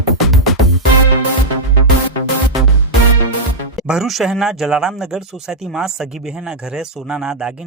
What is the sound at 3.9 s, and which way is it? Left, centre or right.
A man's voice, centre.